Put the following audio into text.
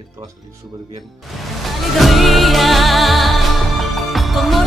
Esto va a salir súper bien. Alegría.